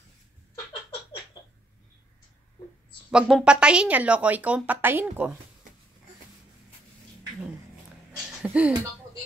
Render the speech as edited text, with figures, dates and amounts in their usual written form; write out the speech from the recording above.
Wag mong patayin yan, loko. Ikaw ang patayin ko. Anak ko.